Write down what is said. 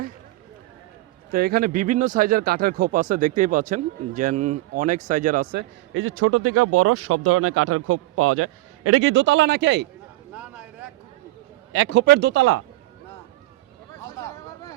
তো এখানে বিভিন্ন সাইজের কাঠের খোপ আছে, দেখতেই পাচ্ছেন যে অনেক সাইজের আছে। এই যে ছোট থেকে বড় সব ধরনের কাঠের খোপ পাওয়া যায়। এটা কি দোতলা নাকি? এক খোপের দোতলা?